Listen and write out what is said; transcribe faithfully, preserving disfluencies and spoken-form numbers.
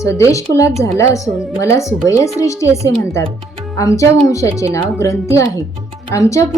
स्वदेश कुलात झाला असून मला सुबय्या श्रेष्ठी असे म्हणतात. आमच्या वंशाचे नाव ग्रंथी आहे. आमच्या.